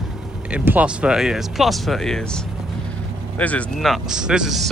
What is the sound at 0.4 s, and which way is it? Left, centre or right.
Speech, centre.